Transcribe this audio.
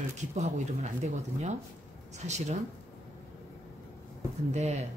기뻐하고 이러면 안 되거든요, 사실은. 근데.